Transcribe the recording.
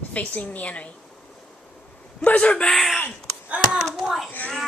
Facing the enemy. Lizard Man! Ah, what?